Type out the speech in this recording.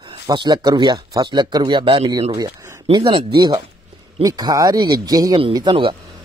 5 ލައްކަ ރުފިޔާ، 5 ލައްކަ ރުފިޔާ، ބައި މިލިއަން ރުފިޔާ. މިތަނަށް ދީފަ، މި ކާރީގެ ޖެހިގެން މިތަނުގަ.